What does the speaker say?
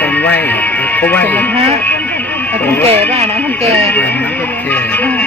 ตอนไหว้อะเขาไหว้ ส่งน้ำพระคนแก่ป่ะน้ำคนแก่ น้ำคนแก่ ใช่